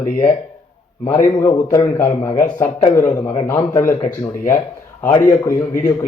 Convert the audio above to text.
மறைமுக உத்தரவின் காரணமாக சட்டவிரோதமாக நாம் தமிழர் கட்சியினுடைய ஆடியோக்களையும் வீடியோக்களையும்.